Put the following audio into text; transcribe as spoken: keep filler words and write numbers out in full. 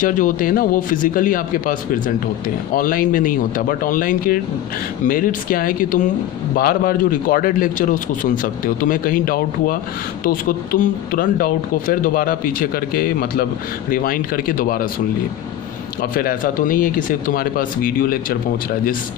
जो होते हैं ना वो फिजिकली आपके पास प्रेजेंट होते हैं, ऑनलाइन में नहीं होता। बट ऑनलाइन के मेरिट्स क्या है कि तुम बार बार जो रिकॉर्डेड लेक्चर है उसको सुन सकते हो। तुम्हें कहीं डाउट हुआ तो उसको तुम तुरंत डाउट को फिर दोबारा पीछे करके, मतलब रिवाइंड करके दोबारा सुन लिए। और फिर ऐसा तो नहीं है कि सिर्फ तुम्हारे पास वीडियो लेक्चर पहुंच रहा है, जिस।